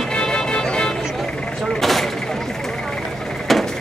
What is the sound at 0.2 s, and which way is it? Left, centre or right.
Music, centre.